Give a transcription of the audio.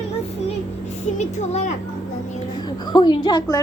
Simit olarak kullanıyorum. Oyuncakları.